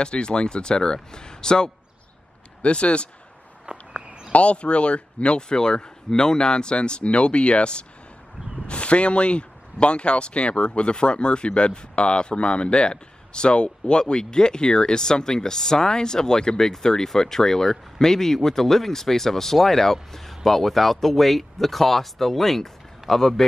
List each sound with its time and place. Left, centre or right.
0.0 s speech: left
3.7 s walk: right
4.3 s speech: left; by 23.4 s centre